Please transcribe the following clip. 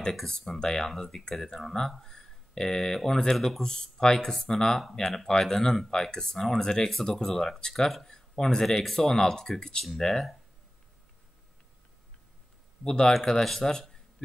Kısmında yalnız dikkat edin ona. 10 üzeri 9 pay kısmına, yani paydanın pay kısmına 10 üzeri eksi 9 olarak çıkar. 10 üzeri eksi 16 kök içinde. Bu da arkadaşlar.